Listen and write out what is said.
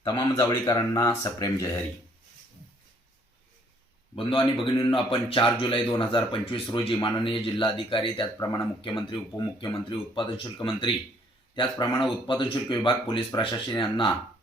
तमाम जावळीकरांना सप्रेम जयहरी. बंधू आणि भगिनींनो, आपण 4 जुलै 2025 रोजी माननीय जिल्हाधिकारी, त्याचप्रमाणे मुख्यमंत्री, उपमुख्यमंत्री, उत्पादन शुल्क मंत्री, त्याचप्रमाणे उत्पादन शुल्क विभाग, पोलीस प्रशासन यांना.